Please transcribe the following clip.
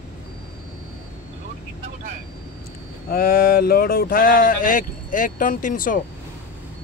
Load कितना उठाया? Load उठाया 1 टन 300।